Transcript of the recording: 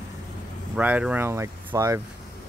Right around like 5.